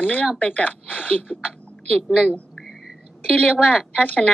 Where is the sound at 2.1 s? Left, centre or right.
Left.